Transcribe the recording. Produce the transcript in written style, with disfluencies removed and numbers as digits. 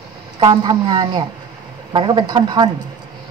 การทำงานเนี่ย มันก็เป็นท่อนๆ